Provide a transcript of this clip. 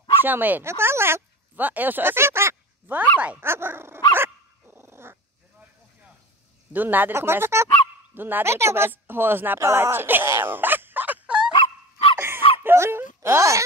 Chama ele. Eu sou assim. Vamos, pai. Do nada ele começa a rosnar pra latir. Ah.